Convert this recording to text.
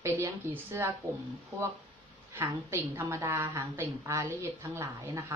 ไปเลี้ยงผีเสื้อกลุ่มพวก หางติ่งธรรมดาหางติ่งปารีสทั้งหลายนะคะ